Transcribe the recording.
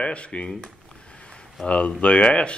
Asking, they asked.